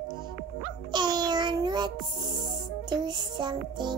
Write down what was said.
And let's do something.